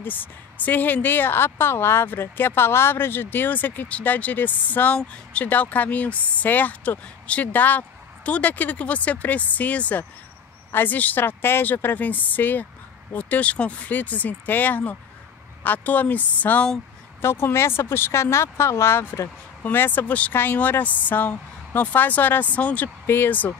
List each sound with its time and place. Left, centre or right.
0.0 s a woman's voice: left
17.2 s speech: left
23.0 s speech: left